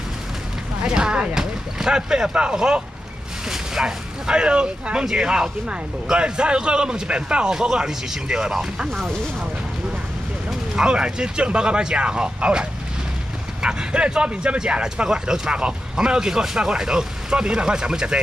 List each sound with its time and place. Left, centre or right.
0.8 s a man's voice: right
10.8 s a man's voice: centre